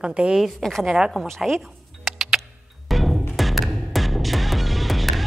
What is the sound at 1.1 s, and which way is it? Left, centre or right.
Speech, centre.